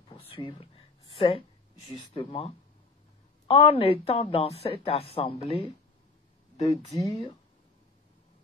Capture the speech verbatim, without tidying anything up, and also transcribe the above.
Poursuivre, c'est justement en étant dans cette assemblée de dire.